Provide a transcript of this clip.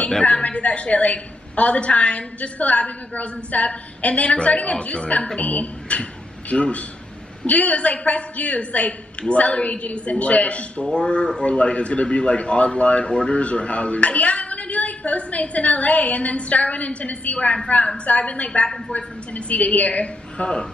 Income. I do that shit like all the time, just collabing with girls and stuff. And then I'm starting a juice company. Juice. Juice, like pressed juice, like celery juice and shit. Like a store, or like it's gonna be like online orders, or how? Yeah, I want to do like Postmates in LA and then start one in Tennessee where I'm from. So I've been like back and forth from Tennessee to here. Huh.